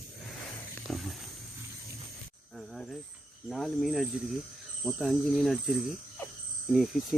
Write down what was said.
4 மீன் அடிச்சிருக்கு. மொத்தம் 5 மீன் அடிச்சிருக்கு. இனி ஃபிஷிங்.